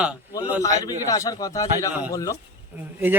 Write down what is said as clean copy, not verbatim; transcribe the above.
বললো fire brigade আসার কথা আছে, এরকম বললো। এই।